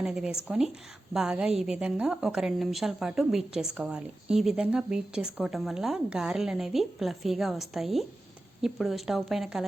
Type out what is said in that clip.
అనేది వేసుకొని బాగా ఈ విధంగా ఒక 2 నిమిషాల పాటు బీట్ చేసుకోవాలి. ఈ విధంగా బీట్ చేసుకోవటం వల్ల గారెలు అనేవి ఫ్లఫీగా వస్తాయి. ఇప్పుడు స్టవ్ పైన కళాయి.